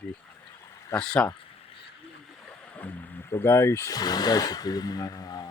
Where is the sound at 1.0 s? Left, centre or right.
Centre.